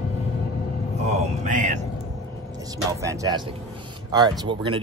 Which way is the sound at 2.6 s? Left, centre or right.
Centre.